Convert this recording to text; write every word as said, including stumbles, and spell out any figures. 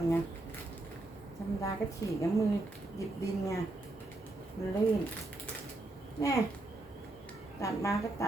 ไง ธรรมดาก็ฉีกกับมือหยิบดินไง มันลื่น แน่ ตัดมาก็ตัด